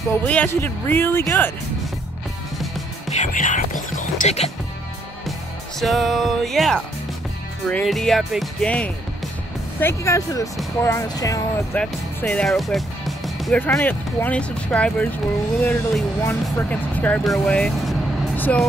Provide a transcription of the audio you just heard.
But we actually did really good. We are not to pull the golden ticket. So, yeah. Pretty epic game. Thank you guys for the support on this channel. Let's say that real quick. We are trying to get 20 subscribers. We're literally one freaking subscriber away. So,